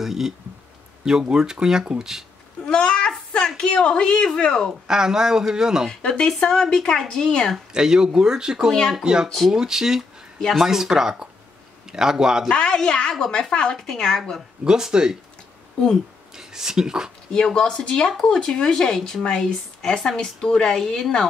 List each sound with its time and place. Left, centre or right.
0.0 s speech: centre
1.3 s speech: centre
2.6 s a sound: centre
4.8 s speech: centre
5.9 s speech: centre
7.7 s speech: centre
12.4 s speech: centre
14.6 s speech: centre
16.3 s speech: centre
17.3 s speech: centre
18.9 s speech: centre
19.2 s speech: centre